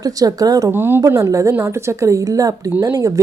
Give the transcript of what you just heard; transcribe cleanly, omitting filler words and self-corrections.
நாட்டு சர்க்கரை ரொம்ப நல்லது. நாட்டு சர்க்கரை இல்லை அப்படின்னா நீங்கள்